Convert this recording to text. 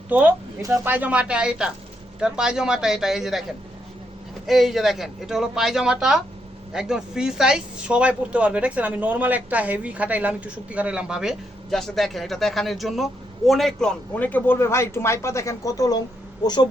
তো এটার পায়জামাটা এটা, এটার পায়জামাটা এটা, এই যে দেখেন, এই যে দেখেন, এটা হলো পায়জামাটা, একদম ফ্রি সাইজ, সবাই পরতে পারবে। দেখছেন আমি নর্মাল একটা হেভি খাটাইলাম, একটু শক্তি খাটাইলাম ভাবে, জাস্ট দেখেন এটা দেখানোর জন্য অনেক লং। অনেকে বলবে ভাই একটু মাইপা দেখেন কত লং, ওসব।